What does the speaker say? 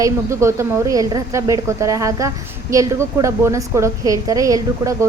ಕೈ ಮುಗಿದು ಗೌತಮ್ ಅವರು ಎಲ್ಲರ ಹತ್ರ ಬೇಡ್ಕೋತಾರೆ. ಆಗ ಎಲ್ರಿಗೂ ಕೂಡ ಬೋನಸ್ ಕೊಡೋಕೆ ಹೇಳ್ತಾರೆ. ಎಲ್ಲರೂ ಕೂಡ.